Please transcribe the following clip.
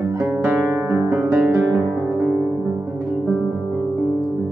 (no speech)